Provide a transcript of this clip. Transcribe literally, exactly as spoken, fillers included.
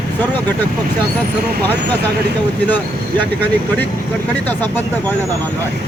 सर्व घटक पक्ष असतात, सर्व महाविकास आघाडीच्या वतीनं या ठिकाणी कडीत कडकडीत असा बंद पाळण्यात आलेला आहे.